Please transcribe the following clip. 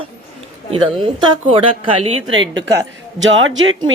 ఇదంతా కూడా కలీ thread georgette.